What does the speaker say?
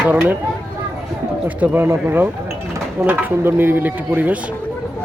ধরনের, আসতে পারেন আপনারাও। অনেক সুন্দর নিরিবিলি একটি পরিবেশ।